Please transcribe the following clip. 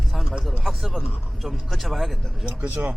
사람 말대로 학습은 좀 거쳐봐야겠다, 그죠? 그죠.